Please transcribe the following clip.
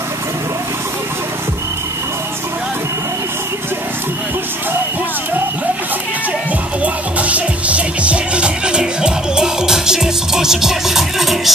Push it up, let me see it. Wobble, wobble, shake, shake it, shake it, wobble, wobble, just push it, push it.